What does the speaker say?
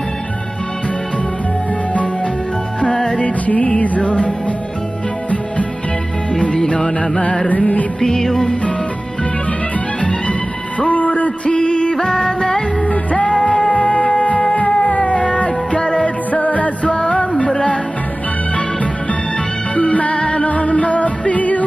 Ha deciso di non amarmi più. Furtivamente accarezzo la sua ombra, ma non ho più.